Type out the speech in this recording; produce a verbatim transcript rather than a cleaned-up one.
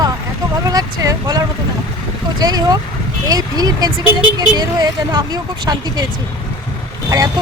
এত ভালো লাগছে বলার মতো না। তো যেই হোক, এই ভিড় ফেন্সি বাজার থেকে বের হয়ে যেন আমিও খুব শান্তি পেয়েছি। আর এত।